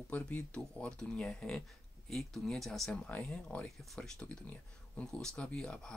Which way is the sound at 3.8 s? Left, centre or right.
Centre.